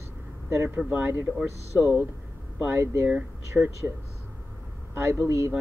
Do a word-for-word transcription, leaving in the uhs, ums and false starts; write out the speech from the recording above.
that are provided or sold by their churches. I believe.